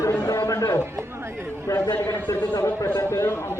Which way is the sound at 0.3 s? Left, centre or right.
Left.